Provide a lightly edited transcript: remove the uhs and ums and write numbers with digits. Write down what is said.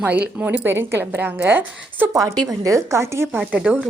மயில் 3 பேரும் கிளம்புறாங்க. ஸோ பாட்டி வந்து கார்த்தியை பார்த்ததும்.